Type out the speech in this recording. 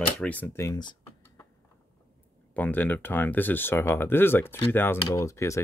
Most recent things. Bonds End of Time. This is so hard. This is like $2,000 PSA.